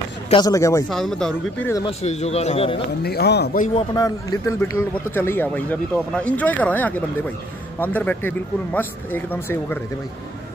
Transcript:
कैसा लगा भाई? साथ में दारू भी पी रहे थे मस्त जो गाने गा रहे ना। नहीं हाँ भाई, वो अपना लिटिल बिटल वो तो चल ही है भाई, अभी तो अपना इंजॉय कर रहे हैं यहाँ के बंदे भाई, अंदर बैठे बिल्कुल मस्त एकदम से वो कर रहे थे भाई।